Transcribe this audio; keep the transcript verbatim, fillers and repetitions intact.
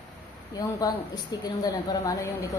Yung pang stick ng gano'n para maano yung likod.